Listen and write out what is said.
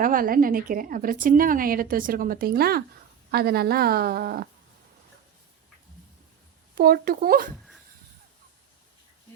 பரவாயில்லன்னு நினைக்கிறேன். அப்புறம் சின்ன வெங்காயம் எடுத்து வச்சுருக்கோம் பார்த்தீங்களா, அதை நல்லா போட்டுக்குவோம்.